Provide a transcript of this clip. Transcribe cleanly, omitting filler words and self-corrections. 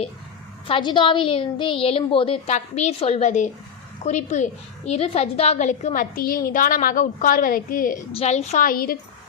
சஜ்தாவிலிருந்து எழும்போது தக்பீர் சொல்வது. குறிப்பு: இரு சஜ்தாக்களுக்கு மத்தியில் நிதானமாக உட்காருவதற்கு ஜல்ஸா இரு.